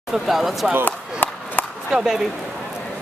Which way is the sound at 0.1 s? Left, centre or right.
Centre.